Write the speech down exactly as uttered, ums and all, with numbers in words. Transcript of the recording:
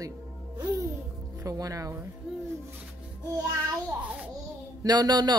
For one hour. No, no, no.